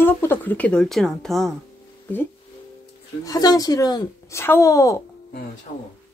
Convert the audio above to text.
생각보다 그렇게 넓진 않다. 그지? 그런데 화장실은 샤워. 응, 샤워.